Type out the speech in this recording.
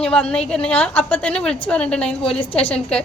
വന്നേക്കന്നെ ഞാൻ അപ്പം തന്നെ വിളിച്ചു പറഞ്ഞിട്ടുണ്ടായിരുന്നു പോലീസ് സ്റ്റേഷനിക്ക്.